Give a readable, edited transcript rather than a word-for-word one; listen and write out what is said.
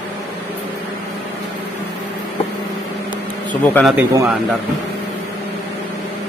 Subukan natin kung aandar.